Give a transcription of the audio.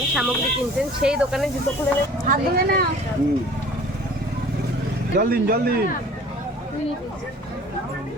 সামগ্রী কিনছেন সেই দোকানে জুতো খুলে হাত ধুয়ে না। জল দিন, জল দিন।